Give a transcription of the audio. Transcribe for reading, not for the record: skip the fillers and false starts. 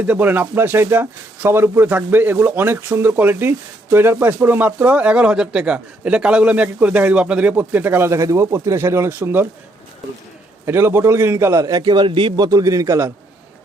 বলেন, আপনার শাড়িটা সবার উপরে থাকবে। এগুলো অনেক সুন্দর কোয়ালিটি। তো এটার প্রাইস পড়বে মাত্র 11,000 টাকা। এটা কালারগুলো আমি এক এক করে দেখাই দিব আপনাদেরকে, প্রত্যেকটা কালার দেখাই দিব। প্রত্যেকটা শাড়ি অনেক সুন্দর। এটা হলো bottle green colour, একেবারে ডিপ বোতল গ্রিন কালার।